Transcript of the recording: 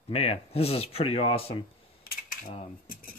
Man, this is pretty awesome.